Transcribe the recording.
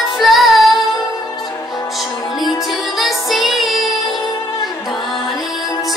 Flows surely to the sea, darling.